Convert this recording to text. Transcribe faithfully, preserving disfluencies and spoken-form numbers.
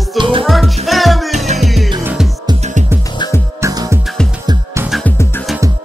Silver Candies!